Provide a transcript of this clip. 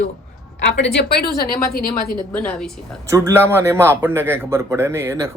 આપણે જે પડ્યું છે ને એમાંથી ને એમાંથી જ બનાવી છે. ચૂડલામાં ને એમાં આપણને કઈ ખબર પડે નહીં, એને.